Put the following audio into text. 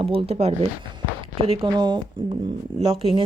বলতে পারবে যদি কোনো লকিংয়ে।